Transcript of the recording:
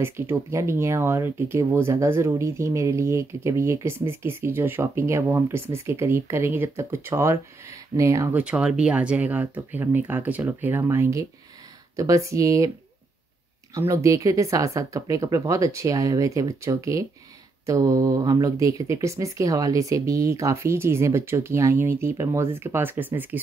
इसकी टोपियाँ ली हैं और क्योंकि वो ज़्यादा ज़रूरी थी मेरे लिए, क्योंकि अभी ये क्रिसमस की इसकी जो शॉपिंग है वो हम क्रिसमस के करीब करेंगे, जब तक कुछ और नया कुछ और भी आ जाएगा। तो फिर हमने कहा कि चलो फिर हम आएंगे। तो बस ये हम लोग देख रहे थे साथ साथ कपड़े बहुत अच्छे आए हुए थे बच्चों के। तो हम लोग देख रहे थे क्रिसमस के हवाले से भी काफ़ी चीज़ें बच्चों की आई हुई थी, पर मोज़ेस के पास क्रिसमस की।